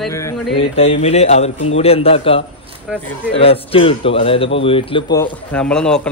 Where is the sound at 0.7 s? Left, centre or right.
Left.